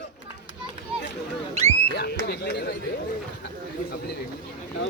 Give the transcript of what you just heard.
आपली वेगळी.